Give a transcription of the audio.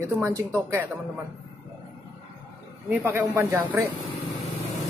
Itu mancing tokek teman-teman. Ini pakai umpan jangkrik.